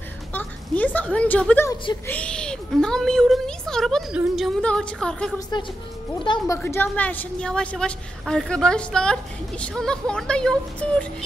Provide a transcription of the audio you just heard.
Aa, Nisa ön camı da açık. İnanmıyorum Nisa, arabanın ön camı da açık, arka kapısı da açık. Buradan bakacağım ben şimdi yavaş yavaş. Arkadaşlar inşallah orada yoktur.